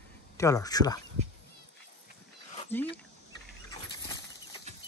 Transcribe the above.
掉哪儿去了？咦？